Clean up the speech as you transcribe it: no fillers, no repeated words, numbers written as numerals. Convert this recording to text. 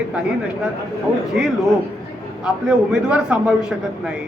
काही नसणार. अहो, जे लोक आपले उमेदवार सांभाळू शकत नाही.